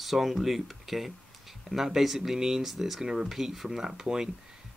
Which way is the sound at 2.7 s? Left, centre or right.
Centre.